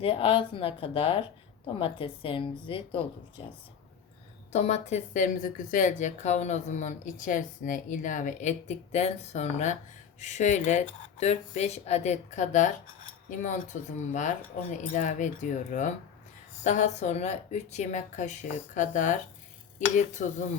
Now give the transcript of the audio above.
Ağzına kadar domateslerimizi dolduracağız. Domateslerimizi güzelce kavanozumun içerisine ilave ettikten sonra şöyle 4-5 adet kadar limon tuzum var. Onu ilave ediyorum. Daha sonra 3 yemek kaşığı kadar iri tuzum.